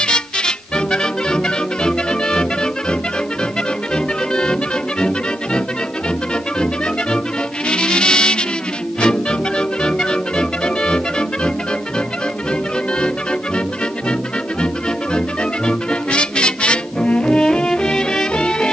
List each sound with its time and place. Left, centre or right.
0.0 s music: centre
7.7 s music: centre
15.1 s music: centre